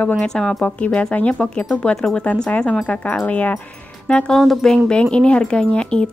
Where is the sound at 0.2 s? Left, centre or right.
Centre.